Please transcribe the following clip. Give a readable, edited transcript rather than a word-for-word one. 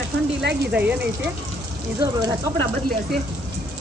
ઠંડી લાગી જાય એને છે. એ જો બધા કપડાં બદલે છે.